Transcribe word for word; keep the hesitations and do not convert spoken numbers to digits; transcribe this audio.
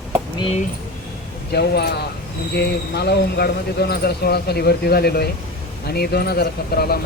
मी जेव्हा म्हणजे मला होमगार्डमध्ये दोन हजार सोळा साली भरती झालेलो आहे आणि दोन हजार सतराला.